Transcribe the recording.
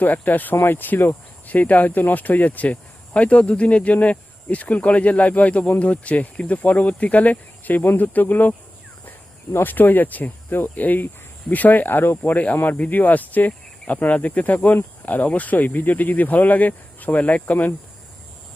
একটা সময় ছিল, সেইটা হয়তো নষ্ট হয়ে যাচ্ছে। হয়তো দুদিনের জন্যে স্কুল কলেজের লাইফে হয়তো বন্ধু হচ্ছে, কিন্তু পরবর্তীকালে সেই বন্ধুত্বগুলো নষ্ট হয়ে যাচ্ছে। তো এই বিষয়ে আরও পরে আমার ভিডিও আসছে, আপনারা দেখতে থাকুন। আর অবশ্যই ভিডিওটি যদি ভালো লাগে সবাই লাইক কমেন্ট।